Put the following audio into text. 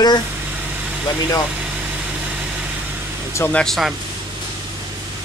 Let me know. Until next time.